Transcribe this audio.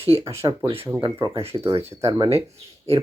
আসার পরিসংখ্যান প্রকাশিত হয়েছে। তার মানে এর